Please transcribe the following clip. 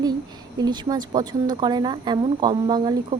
ইলিশ মাছ পছন্দ করে না এমন কম বাঙালি খুব।